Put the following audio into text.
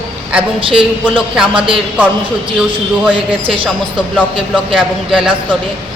এবং সেই উপলক্ষে আমাদের কর্মসূচিও শুরু হয়ে গেছে সমস্ত ব্লকে ব্লকে এবং জেলা স্তরে।